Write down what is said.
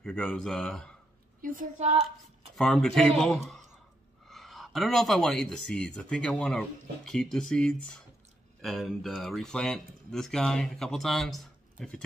Here goes You forgot farm to table. I don't know if I want to eat the seeds. I think I want to keep the seeds and replant this guy a couple times. If it